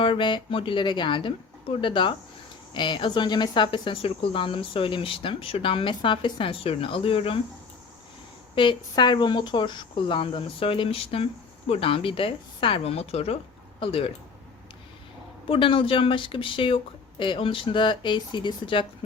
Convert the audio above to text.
Ve modüllere geldim. Burada da az önce mesafe sensörü kullandığımı söylemiştim. Şuradan mesafe sensörünü alıyorum. Ve servo motor kullandığımı söylemiştim. Buradan bir de servo motoru alıyorum. Buradan alacağım başka bir şey yok. Onun dışında LCD sıcaklık.